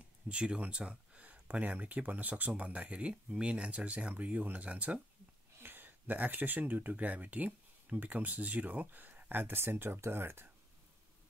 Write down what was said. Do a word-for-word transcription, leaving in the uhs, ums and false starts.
Zero हुन्छ भने हामीले के भन्न सक्छौँ भन्दाखेरि मेन एन्सर चाहिँ हाम्रो यो हुन जान्छ, the acceleration due to gravity becomes zero at the center of the earth.